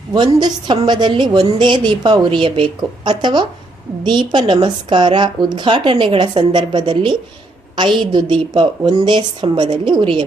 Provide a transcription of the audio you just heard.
ಒಂದು ಸ್ತಂಭದಲ್ಲಿ ಒಂದೇ ದೀಪ ಉರಿಯಬೇಕು ಅಥವಾ ದೀಪ ನಮಸ್ಕಾರ ಉದ್ಘಾಟನೆಗಳ ಸಂದರ್ಭದಲ್ಲಿ 5 ದೀಪ ಒಂದೇ ಸ್ತಂಭದಲ್ಲಿ ಉರಿಯಬೇಕು.